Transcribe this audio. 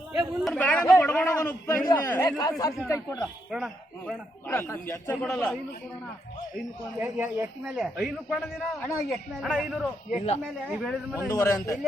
ಬೇಡ ಅಂತ ಕೊಡ್ಕೊಳೋಗನ್ ಉಪ್ತಾ ಇದೀನಿ. ನಿಂಗೆ ಹೆಚ್ಚ ಕೊಡಲ್ಲ. ಎಷ್ಟು ಮೇಲೆ? 500 ಕೊಡ ನೀನು. ಅಣ್ಣ, ಎಷ್ಟು ಮೇಲೆ? ಅಣ್ಣ, 500. ಎಷ್ಟು ಮೇಲೆ? ನೀವ್ ಹೇಳಿದ ಮೇಲೆ. 1.5 ಅಂತೆ.